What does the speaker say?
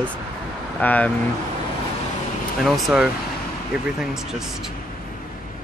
And also everything's just